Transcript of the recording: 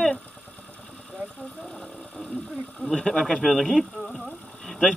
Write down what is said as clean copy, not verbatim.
Vai ficar esperando aqui? Uhum. Então.